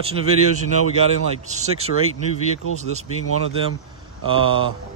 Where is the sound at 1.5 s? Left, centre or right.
Right.